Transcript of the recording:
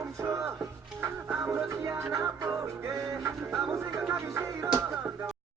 아무렇지 않아 보이게 아무 생각하기 싫어.